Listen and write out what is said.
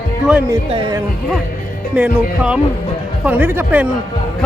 กล้วยมีแตง เมนูพร้อม ฝั่งนี้ก็จะเป็น